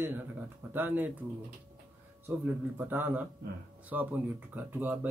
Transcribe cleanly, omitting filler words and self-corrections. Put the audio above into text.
Nataka tupatane tu. So vile tulipatana, so hapo ndio tuka.